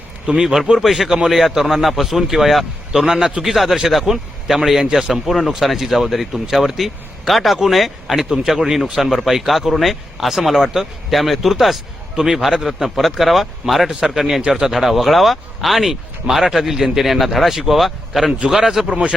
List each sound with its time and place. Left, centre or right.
0.3 s a man's voice: centre
3.1 s a man's voice: centre
3.4 s a man's voice: centre
12.1 s a man's voice: centre